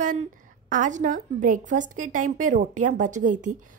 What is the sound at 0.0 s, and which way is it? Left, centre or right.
A woman's voice, right.